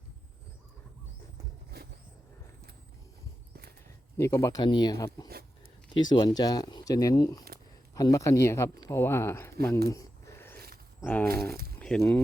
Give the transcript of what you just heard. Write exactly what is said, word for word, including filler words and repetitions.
นี่ก็บัคคาเนียครับ ที่สวนจะจะเน้น พันธุ์บัคคาเนียครับ เพราะว่ามัน เห็น